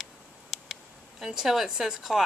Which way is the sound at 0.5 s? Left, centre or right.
Centre.